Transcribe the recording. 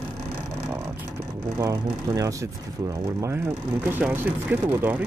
あー、ちょっとここが本当に足つきそうだ。俺昔足つけたことある。